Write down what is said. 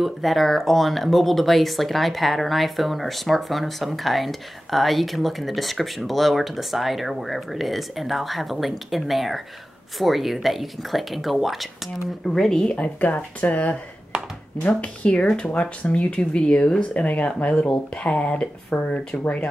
That are on a mobile device like an iPad or an iPhone or a smartphone of some kind, you can look in the description below or to the side or wherever it is, and I'll have a link in there for you that you can click and go watch it. I'm ready. I've got Nook here to watch some YouTube videos, and I got my little pad to write out.